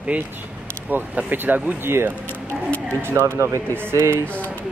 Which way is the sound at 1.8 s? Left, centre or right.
Right.